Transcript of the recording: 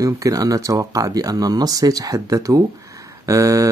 يمكن أن نتوقع بأن النص يتحدث.